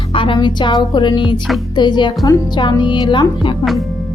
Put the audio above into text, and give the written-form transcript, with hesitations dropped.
আর আমি চাও করে নিয়েছি। তো এই যে এখন চা নিয়ে এলাম এখন।